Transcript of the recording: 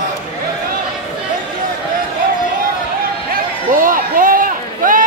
Boa, boa!